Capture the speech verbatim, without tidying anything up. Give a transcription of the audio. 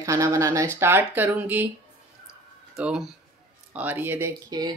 खाना बनाना स्टार्ट करूँगी। तो और ये देखिए।